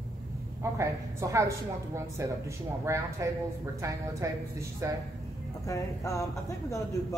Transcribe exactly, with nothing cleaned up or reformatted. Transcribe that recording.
Okay, so how does she want the room set up? Does she want round tables, rectangular tables, did she say? Okay, um, I think we're gonna do